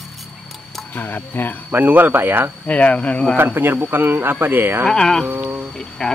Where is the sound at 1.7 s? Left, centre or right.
Right.